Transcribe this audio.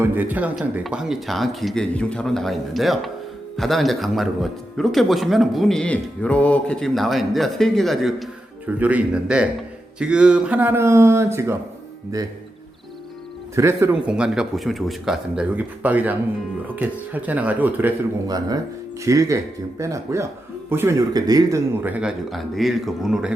이제 채광창 돼 있고 환기창 길게 이중창으로 나와 있는데요. 바닥은 이제 강마루로 이렇게 보시면 문이 이렇게 지금 나와 있는데요. 세 개가 지금 줄줄이 있는데 지금 하나는 지금 이제 드레스룸 공간이라 보시면 좋으실 것 같습니다. 여기 붙박이장 이렇게 설치해 놔가지고 드레스룸 공간을 길게 지금 빼놨고요. 보시면 이렇게 네일 등으로 해가지고, 네일 그 문으로.